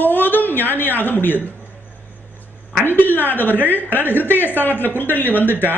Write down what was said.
ஒருபோதும் ஞானியாக முடியாது. அன்பில்லாதவர்கள், அதாவது ஹிருதயஸ்தானத்துல குண்டலினி வந்துட்டா.